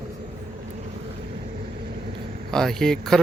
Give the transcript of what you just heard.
हा, हे खरं.